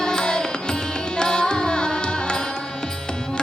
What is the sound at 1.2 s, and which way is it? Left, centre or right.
Carnatic music, left.